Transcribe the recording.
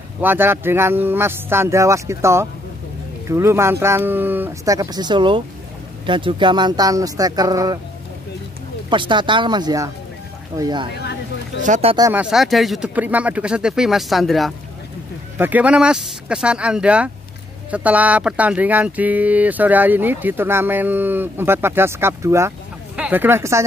Wawancara dengan Mas Chandra Waskito, dulu mantan striker Persis Solo dan juga mantan striker Persitara Mas ya. Oh iya. Saya tanya Mas, saya dari YouTuber Imam Edukasi TV Mas Chandra. Bagaimana Mas kesan Anda setelah pertandingan di sore hari ini di turnamen 4 Padas Cup 2? Bagaimana kesannya?